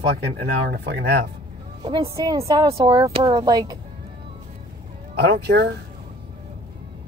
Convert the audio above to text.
Fucking an hour and a fucking half. I've been staying in Saddle Sore for like... I don't care.